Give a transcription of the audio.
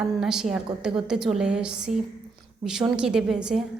রান্না শেয়ার করতে করতে চলে এসেছি, ভীষণ খিদে পেয়েছে।